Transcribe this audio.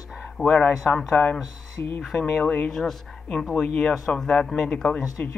where I sometimes see female agents, employees of that medical institution.